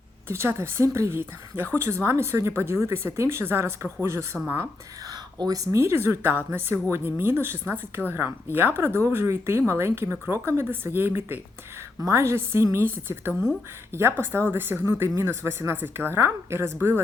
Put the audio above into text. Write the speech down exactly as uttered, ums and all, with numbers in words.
Дівчата, всім привіт! Я хочу з вами сьогодні поділитися тим, що зараз проходжу сама. Ось мій результат на сьогодні — мінус шістнадцять кілограмів. Я продовжую йти маленькими кроками до своєї мети. Майже сім місяців тому я поставила досягнути мінус вісімнадцять кілограмів і розбила.